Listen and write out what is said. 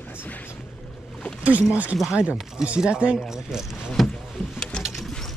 That's a nice one. There's a muskie behind him. Do you see that thing? Yeah, look at it. Oh my God.